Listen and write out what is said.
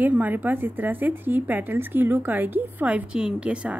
हमारे पास इस तरह से 3 पेटल्स की लुक आएगी 5 चेन के साथ।